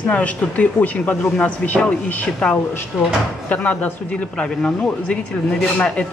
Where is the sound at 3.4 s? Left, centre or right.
Left.